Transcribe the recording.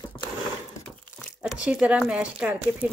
अच्छी तरह मैश करके फिर।